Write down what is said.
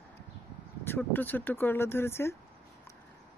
ছোট্ট ছোট্ট করলা ধরেছে।